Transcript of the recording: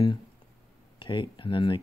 Okay, and then they